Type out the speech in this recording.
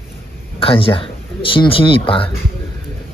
看一下，轻轻一拔。